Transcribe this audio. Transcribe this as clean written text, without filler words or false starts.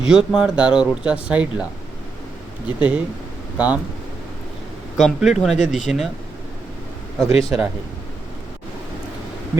यवतमाळ दारव्हा रोडच्या साईडला, जिथे हे काम कंप्लीट होण्याच्या दिशेनं अग्रेसर आहे.